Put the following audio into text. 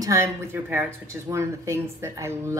Time with your parrots, which is one of the things that I love.